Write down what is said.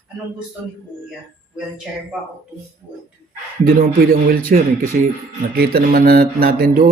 Anong gusto ni Kuya? Wheelchair ba o tungkod? Hindi naman pwede ang wheelchair eh, kasi nakita naman natin doon.